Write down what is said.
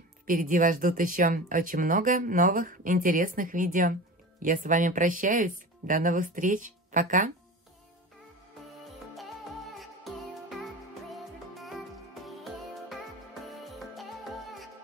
Впереди вас ждут еще очень много новых интересных видео. Я с вами прощаюсь. До новых встреч. Пока!